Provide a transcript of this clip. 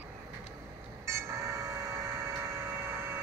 (no speech)